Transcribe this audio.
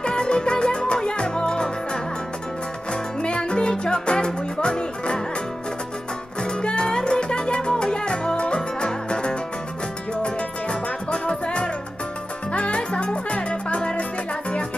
Qué rica y es muy hermosa, me han dicho que es muy bonita. Qué rica y es muy hermosa, yo deseaba conocer a esa mujer para ver si la hacía.